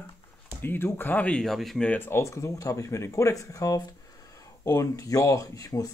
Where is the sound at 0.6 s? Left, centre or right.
Left.